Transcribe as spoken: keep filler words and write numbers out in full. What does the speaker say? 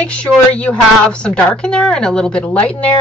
Make sure you have some dark in there and a little bit of light in there.